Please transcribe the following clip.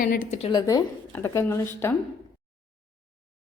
എടുത്തിട്ടുള്ളത്. അതൊക്കെ നിങ്ങളിഷ്ടം.